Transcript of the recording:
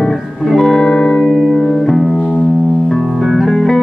(no speech)